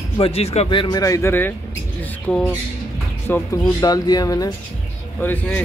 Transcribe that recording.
बज्जीज का पैर मेरा इधर है, इसको सॉफ्ट फूड डाल दिया मैंने और इसने।